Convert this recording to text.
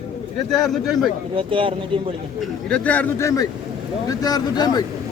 2650. 2650. 2650. 2650.